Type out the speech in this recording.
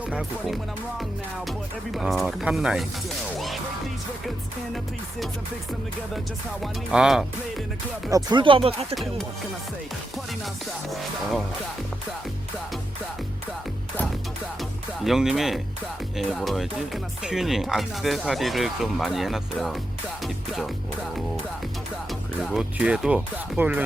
490 topline. 불도 한번 살짝 켜줘. 이 형님이 예, 뭐라고 해야지? 튜닝, 액세서리를 좀 많이 해놨어요. 이쁘죠? 오. 그리고 뒤에도 스포일러.